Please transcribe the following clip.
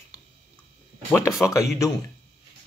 What the fuck are you doing?